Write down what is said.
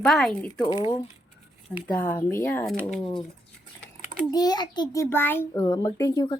Divine, ito oh. Ang dami yan, oh. Hindi, Ate Divine. Oh, mag-thank you ka.